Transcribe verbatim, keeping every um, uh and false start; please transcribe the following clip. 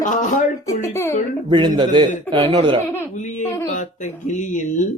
ஆழ்குழிக்குள் விழுந்தது. அஹ், இன்னொரு தடவை. புலியை பார்த்த கிளியில்.